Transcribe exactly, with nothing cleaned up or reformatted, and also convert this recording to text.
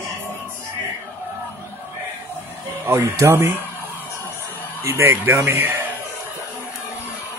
Oh, you dummy. You big dummy.